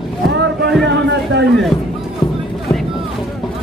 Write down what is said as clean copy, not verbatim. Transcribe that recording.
और बढ़िया होना चाहिए।